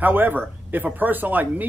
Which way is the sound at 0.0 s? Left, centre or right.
Right.